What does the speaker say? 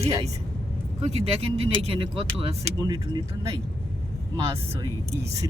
আইছে, কই কি দেখেন দিন এইখানে কত আছে, গুনি টুনি তো নাই মাছ ওই।